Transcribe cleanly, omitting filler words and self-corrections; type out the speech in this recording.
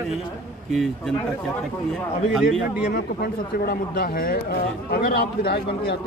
हैं कि जनता क्या करती है। अभी के डेट में डीएमएफ का फंड सबसे बड़ा मुद्दा है। अगर आप विधायक बन के आते